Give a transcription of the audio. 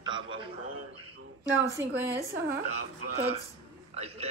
Tava o Afonso. Não, sim, conheço, aham. Tava Todos. A.